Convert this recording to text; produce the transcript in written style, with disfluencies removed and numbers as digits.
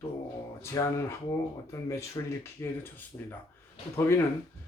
또 제안을 하고 어떤 매출을 일으키기에도 좋습니다. 또 법인은